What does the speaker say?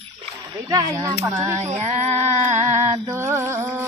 माया।